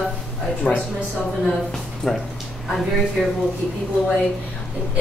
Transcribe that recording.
I trust myself enough. Right. I'm very careful, keep people away.